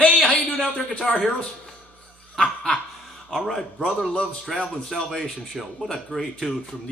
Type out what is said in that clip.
Hey, how you doing out there, Guitar Heroes? All right, Brother Love's Traveling Salvation Show. What a great tune from